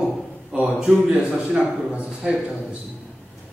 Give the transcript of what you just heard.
준비해서 신학교를 가서 사역자가 됐습니다.